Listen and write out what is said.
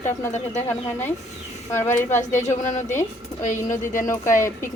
আপনাদেরকে দেখানো হয় নাই। আমার বাড়ির পাশ দিয়ে যমুনা নদী, ওই নদীতে নৌকায়।